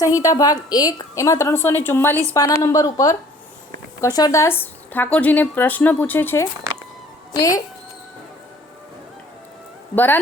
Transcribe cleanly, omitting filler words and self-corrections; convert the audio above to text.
સંહિતા ભાગ 1, એમાં 344 પાના નંબર ઉપર કશરદાસ ઠાકોરજીને પ્રશ્ન પૂછે છે કે બરા.